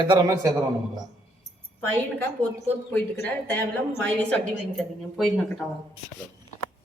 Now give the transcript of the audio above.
செதற மாதிரி செதறணும் உங்களை. பையனுக்காக பொறுத்து பொறுத்து போயிட்டு இருக்கிறேன். தேவையில்லாம வாய் வச்சு அடி வாங்கிக்காதீங்க. போயிருங்க கட்டாவா.